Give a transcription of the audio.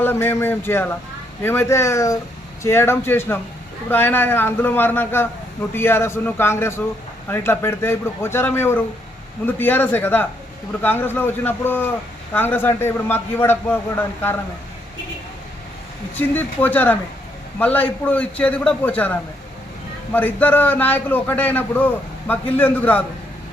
మేమేం చేయాలా? మేమైతే చేయడం చేసినాం. ఇప్పుడు ఆయన అందులో మారినాక నువ్వు టీఆర్ఎస్, నువ్వు కాంగ్రెస్ అని ఇట్లా పెడితే ఇప్పుడు పోచారం ఎవరు? ముందు టీఆర్ఎస్ఏ కదా. ఇప్పుడు కాంగ్రెస్లో వచ్చినప్పుడు కాంగ్రెస్ అంటే ఇప్పుడు మాకు ఇవ్వకపోవడానికి కారణమే ఇచ్చింది పోచారమే, మళ్ళీ ఇప్పుడు ఇచ్చేది కూడా పోచారమే. మరి ఇద్దరు నాయకులు ఒకటే అయినప్పుడు మాకు ఇల్లు ఎందుకు రాదు?